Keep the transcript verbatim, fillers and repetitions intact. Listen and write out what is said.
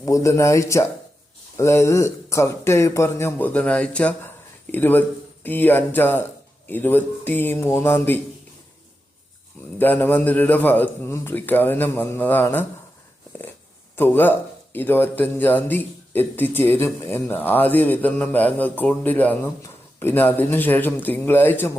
ബുധനാഴ്ച, അതായത് കറക്റ്റായി പറഞ്ഞ ബുധനാഴ്ച ഇരുപത്തി അഞ്ചാ ഇരുപത്തി മൂന്നാം തീയതി ധനമന്ത്രിയുടെ ഭാഗത്തു നിന്നും പ്രഖ്യാപനം വന്നതാണ്, തുക ഇരുപത്തഞ്ചാം തീയതി എത്തിച്ചേരും എന്ന്. ആദ്യ വിതരണം ബാങ്ക് അക്കൗണ്ടിലാണെന്നും പിന്നെ അതിനുശേഷം തിങ്കളാഴ്ച.